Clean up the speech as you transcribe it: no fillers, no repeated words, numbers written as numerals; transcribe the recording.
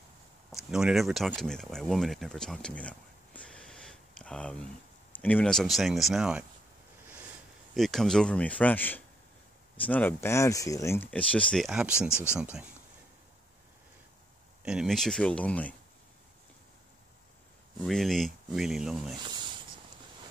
No one had ever talked to me that way. A woman had never talked to me that way. And even as I'm saying this now, it comes over me fresh. It's not a bad feeling. It's just the absence of something. And it makes you feel lonely. Really, really lonely.